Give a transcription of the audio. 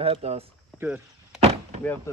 Helped us. Good. We have the